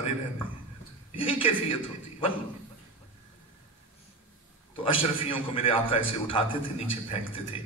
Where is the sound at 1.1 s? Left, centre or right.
Centre.